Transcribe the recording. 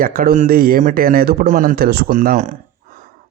ఎక్కడుంది, ఏమిటి అనేది ఇప్పుడు మనం తెలుసుకుందాం.